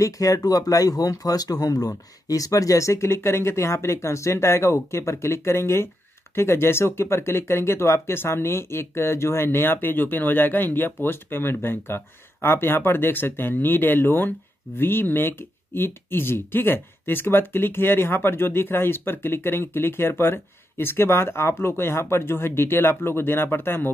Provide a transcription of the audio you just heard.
Click here to apply home first home loan, इस पर जैसे क्लिक करेंगे तो यहाँ पर एक कंसेंट आएगा, ओके पर क्लिक करेंगे। ठीक है, जैसे ओके पर क्लिक करेंगे तो आपके सामने एक जो है नया पेज ओपन हो जाएगा India post payment bank का। आप यहाँ पर देख सकते हैं need a loan we make it easy. ठीक है, तो इसके बाद क्लिक here यहाँ पर जो दिख रहा है इस पर क्लिक करेंगे, क्लिक here पर। इसके बाद आप लोग को यहाँ पर जो है डिटेल आप लोग को देना पड़ता है।